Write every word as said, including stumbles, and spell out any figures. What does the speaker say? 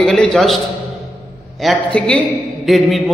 গেলে জাস্ট এক থেকে দেড় মিনিট।